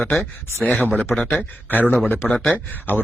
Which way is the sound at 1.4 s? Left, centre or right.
Left.